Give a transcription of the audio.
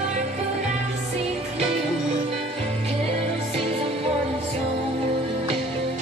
But I see clearly. Kettle sings a morning song.